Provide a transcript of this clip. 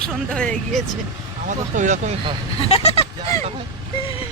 সন্ধ্যা হয়ে গিয়েছে। আমাদের তো এরকমই হয়, যা হয়।